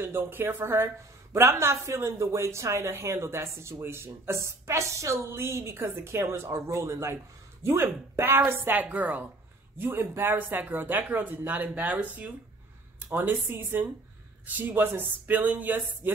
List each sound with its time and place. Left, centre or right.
0.0 s speech: right